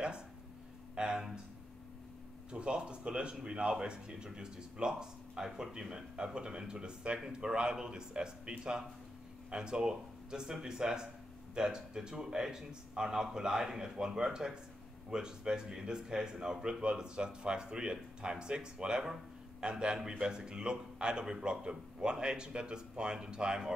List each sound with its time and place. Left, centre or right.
0.9 s speech: right
2.5 s a man's voice: right